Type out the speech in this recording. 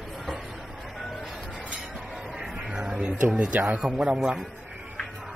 Nhìn chung thì chợ không có đông lắm.